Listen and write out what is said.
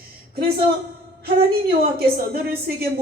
그래서 하나님 여호와께서 너를 세계